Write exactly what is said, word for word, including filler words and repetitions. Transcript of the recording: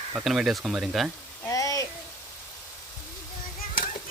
పక్కన పెట్టేసుకో మరి ఇంకా. ఏయ్.